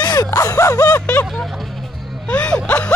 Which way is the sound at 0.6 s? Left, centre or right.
Left.